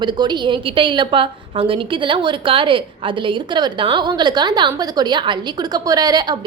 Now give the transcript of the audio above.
50 கோடி என்கிட்ட இல்லப்பா, அங்க நிக்குதுல ஒரு காரு, அதுல இருக்கிறவர் தான் உங்களுக்கு அந்த 50 கோடியை அள்ளி கொடுக்க போறாரு.